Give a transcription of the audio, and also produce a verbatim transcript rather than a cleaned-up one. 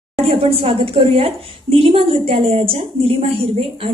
आधी आपण स्वागत करूयात निलिमा नृत्यालयाच्या निलिमा हिरवे आणि.